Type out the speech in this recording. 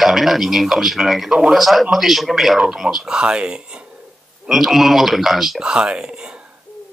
ダメな人間かもしれないけど、俺は最後まで一生懸命やろうと思うんですよ。はい。物事に関して。はい。